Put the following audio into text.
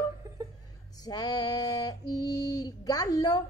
C'è il gallo.